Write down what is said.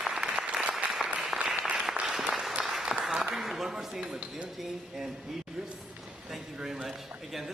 I'm going to do one more scene with Leontine and Idris. Thank you very much. Again,